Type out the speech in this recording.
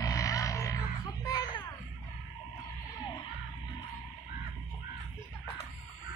खंबा है ना।